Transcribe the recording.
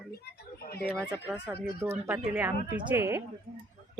देवाचा प्रसाद. हे दोन पातेले आमटीचे.